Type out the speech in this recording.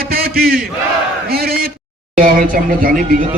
দেওয়া হয়েছে। আমরা জানি বিগত।